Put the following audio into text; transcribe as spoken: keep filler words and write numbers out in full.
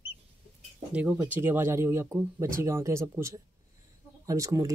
देखो बच्चे की आवाज़ आ रही होगी आपको, बच्चे की आंखें सब कुछ है। अब इसको मुर्गी।